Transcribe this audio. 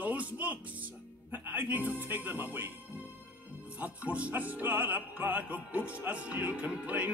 Those books! I need to take them away. That horse has got a bag of books, as you can plainly.